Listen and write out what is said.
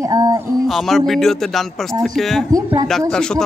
আমার ভিডিওতে ডান পাশ থেকে ডাক্তার।